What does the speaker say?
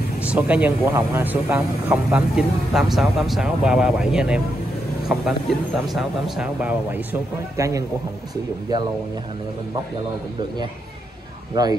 Số cá nhân của Hồng ha, số 8 089 8686 337 nha anh em. 089 8686 337, số có cá nhân của Hồng có sử dụng Zalo nha, anh em inbox Zalo cũng được nha. Rồi.